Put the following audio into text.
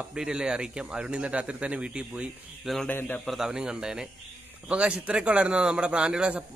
Update അല്ലേ അറിയിക്കാം. അരുൺ ഇന്ന് രാത്രി തന്നെ വീട്ടിൽ പോയി, ഇല്ലെന്നുണ്ടെങ്കിൽ എന്റെ അപ്പുറത്ത് അവനും കണ്ടേനെ. അപ്പം ഗൈസ് ഇത്രയൊക്കെ ഉള്ളായിരുന്നു നമ്മുടെ ബ്രാൻഡുകളെ.